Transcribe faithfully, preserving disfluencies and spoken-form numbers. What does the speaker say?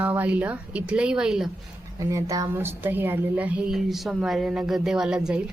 वाहिलं, इथलंही वाहिलं. आणि आता मस्त हे आलेलं आहे, सोमवारी ना देवाला जाईल.